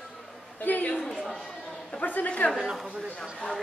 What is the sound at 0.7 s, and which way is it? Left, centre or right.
Speech, left.